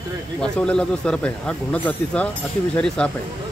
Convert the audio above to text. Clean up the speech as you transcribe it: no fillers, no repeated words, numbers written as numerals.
वाचवलेला जो सर्प आहे हा घोणस जातीचा अतिविषारी साप आहे.